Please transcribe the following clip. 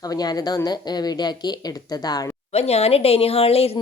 അപ്പോൾ ഞാനിതൊന്ന് വീഡിയോ ആക്കി എടുത്തതാണ്. അപ്പോൾ ഞാൻ ഡൈനിങ് ഹാളിൽ ഇരുന്ന്.